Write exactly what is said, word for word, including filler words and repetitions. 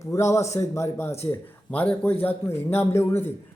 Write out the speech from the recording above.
પુરાવા સહિત મારી પાસે છે. મારે કોઈ જાતનું ઇનામ લેવું નથી.